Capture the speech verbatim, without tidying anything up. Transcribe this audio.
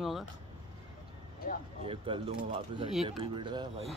अगर ये कर दूंगा वापस, ये अड्डे पे ही बैठ गया भाई।